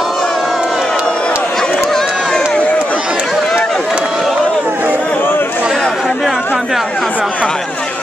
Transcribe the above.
Calm down, calm down, calm down, calm down.